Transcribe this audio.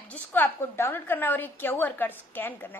जिसको आपको डाउनलोड करना है और ये QR code scan करना है।